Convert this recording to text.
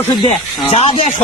ওষুধ দে, যা দে।